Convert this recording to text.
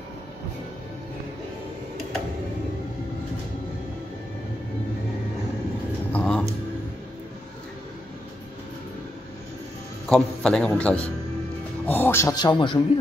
Ah. Komm, Verlängerung gleich. Oh, Schatz, schau mal, schon wieder.